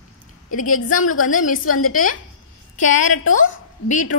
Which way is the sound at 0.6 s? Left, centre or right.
Left.